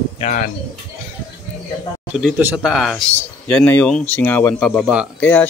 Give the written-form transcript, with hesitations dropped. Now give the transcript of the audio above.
Yan. So dito sa taas, yan na yung singawan pababa. Kaya